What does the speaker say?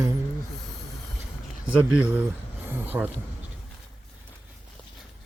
Забігли у хату.